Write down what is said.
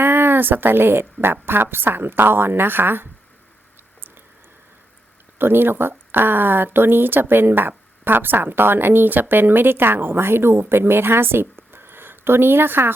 สแตนเลสแบบพับ 3 ตอนนะคะ ตัวนี้เราก็ ตัวนี้จะเป็นแบบพับ 3 ตอน อันนี้จะเป็นไม่ได้กางออกมาให้ดูเป็น1.50 เมตร ตัวนี้ราคา